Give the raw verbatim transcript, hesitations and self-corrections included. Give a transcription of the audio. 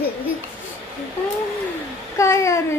काय यार.